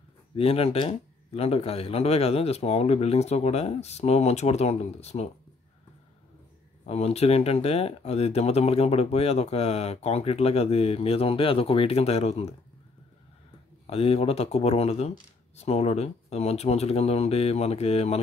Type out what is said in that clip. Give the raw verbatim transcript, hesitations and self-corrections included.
ఇది ఏంటంటే ఇలాంటివి కాదు, ఇలాంటివే కాదు, జస్ట్ మామూలుగా బిల్డింగ్స్లో కూడా స్నో మంచు పడుతూ ఉంటుంది. స్నో ఆ మంచు ఏంటంటే అది దిమ్మ దిమ్మల కింద పడిపోయి అదొక కాంక్రీట్ లాగా అది మీద ఉండి అదొక వెయిట్ కింద తయారవుతుంది. అది కూడా తక్కువ బరువు ఉండదు స్నో లోడ్. అది మంచు మంచుల కింద ఉండి మనకి మన.